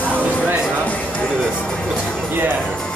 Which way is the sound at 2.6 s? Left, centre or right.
Centre.